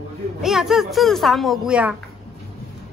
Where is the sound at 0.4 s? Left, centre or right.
Centre.